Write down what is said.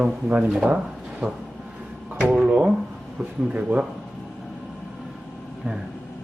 공간입니다. 그래서 거울로 보시면 되고요. 네.